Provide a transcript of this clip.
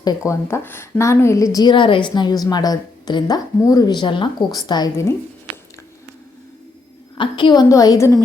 ಬೇಕು ಅಂತ. ನಾನು ಇಲ್ಲಿ ಜೀರಾ ರೈಸ್ನ ಯೂಸ್ ಮಾಡೋದ್ರಿಂದ 3 ವಿಷಲ್ನ ಕೂಗಿಸ್ತಾ ಇದ್ದೀನಿ. ಅಕ್ಕಿ ಒಂದು 5 ನಿಮಿಷ.